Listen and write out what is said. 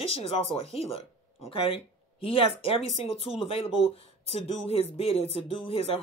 Magician is also a healer, okay? He has every single tool available to do his bidding, to do his or